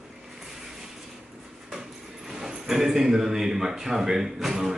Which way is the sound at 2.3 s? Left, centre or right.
Centre.